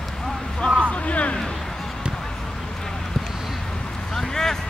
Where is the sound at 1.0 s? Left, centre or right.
Left.